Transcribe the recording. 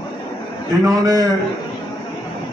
इन्होंने।